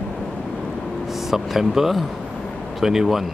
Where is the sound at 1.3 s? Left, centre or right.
Centre.